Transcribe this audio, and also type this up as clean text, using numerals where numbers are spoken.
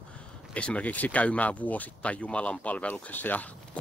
Esimerkiksi käymään vuosittain Jumalan palveluksessa ja